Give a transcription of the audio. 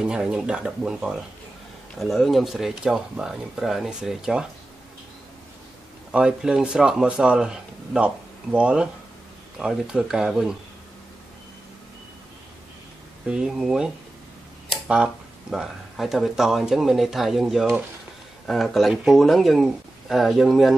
ហើយខ្ញុំដាក់14វ៉ុលឥឡូវខ្ញុំសេរីចុះបាទខ្ញុំប្រើនេះសេរីចុះឲ្យភ្លើងស្រក់មកសល់10វ៉ុលឲ្យវាធ្វើការវិញ2 1ប៉ាប់បាទហើយតើវាតអញ្ចឹងមានន័យថាយើងយកកន្លែងពូហ្នឹងយើងមាន។